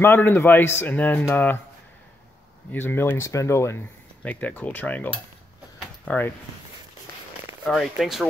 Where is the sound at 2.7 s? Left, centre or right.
Left.